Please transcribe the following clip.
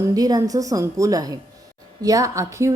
मंदिरांचं संकुल आहे. या आखीव.